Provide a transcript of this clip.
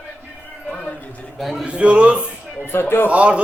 Ben İzliyoruz. Offside yok. Arda.